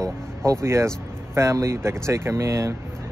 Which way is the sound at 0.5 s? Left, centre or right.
Right.